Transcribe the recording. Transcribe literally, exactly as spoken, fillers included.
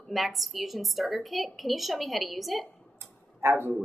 MaxFusion Starter Kit. Can you show me how to use it? Absolutely.